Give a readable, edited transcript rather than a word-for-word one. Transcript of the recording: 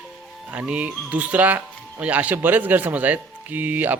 आणि दुसरा म्हणजे असे बरेच गैरसमज आहेत की.